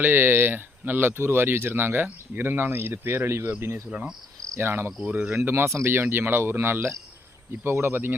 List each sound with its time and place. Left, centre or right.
0.0 s speech: right
3.8 s cricket: centre
4.4 s cricket: right
4.6 s speech: right
5.4 s speech: right